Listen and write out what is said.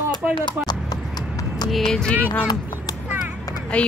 ये जी हम।